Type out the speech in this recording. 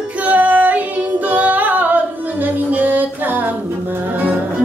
Quem dorme na minha cama.